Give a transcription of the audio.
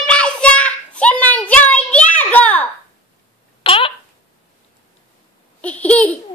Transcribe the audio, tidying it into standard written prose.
Pasa? Si mangiò il diago! Eh?